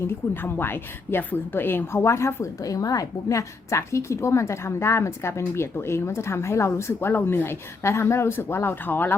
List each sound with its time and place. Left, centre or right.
0.0 s a woman's voice: left
2.6 s a woman's voice: left